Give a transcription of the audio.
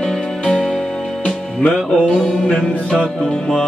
Mä onnen satuma.